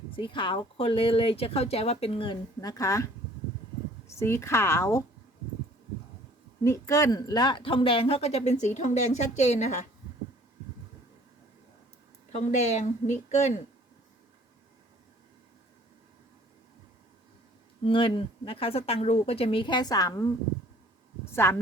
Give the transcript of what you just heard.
สีขาวคนเลยจะเข้าใจว่าเป็นเงินนะคะ สีขาว นิกเกิลและทองแดงเขาก็จะเป็นสีทองแดงชัดเจนนะคะ ทองแดงนิกเกิล เงินนะคะ สตังรูก็จะมีแค่สาม